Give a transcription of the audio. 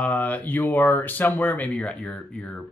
You're somewhere, maybe you're at your